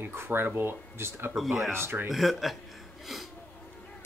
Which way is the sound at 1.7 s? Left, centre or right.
Right.